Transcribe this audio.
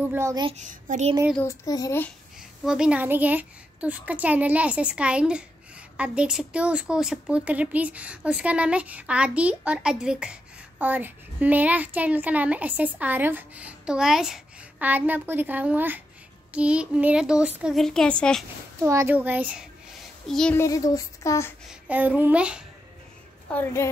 Blog है और ये मेरे दोस्त का घर है, वो भी नहाने गए हैं। तो उसका चैनल है SS kind, आप देख सकते हो, उसको सपोर्ट कर रहे प्लीज़। और उसका नाम है आदि और अद्विक और मेरा चैनल का नाम है SS Aarav. तो गाइस आज मैं आपको दिखाऊंगा कि मेरे दोस्त का घर कैसा है। तो आज हो गाइस, ये मेरे दोस्त का रूम है और।